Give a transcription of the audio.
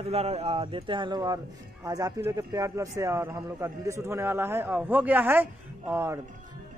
दुलार देते हैं लोग। और आज आप ही लोग के प्यार दुलार से और हम लोग का वीडियो शूट होने वाला है और हो गया है। और।